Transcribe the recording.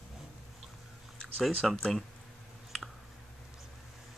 Say something.